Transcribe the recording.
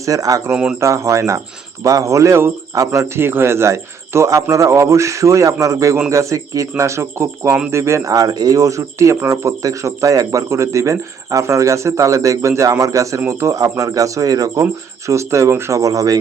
আক্রমণটা হয় না, বা হলেও আপনার ঠিক হয়ে যায়। তো আপনারা অবশ্যই আপনার বেগুন গাছে কীটনাশক খুব কম দিবেন, আর এই ওষুধটি আপনারা প্রত্যেক সপ্তাহে একবার করে দিবেন আপনার গাছে, তাহলে দেখবেন যে আমার গাছের মতো আপনার গাছও এরকম সুস্থ এবং সবল হবে।